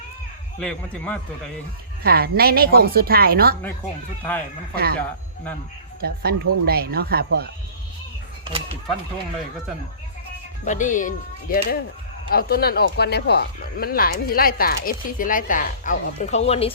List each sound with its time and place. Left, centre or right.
0.6 s a man's voice: centre
2.0 s a woman's voice: right
4.7 s a woman's voice: right
6.0 s speech: right
10.7 s speech: left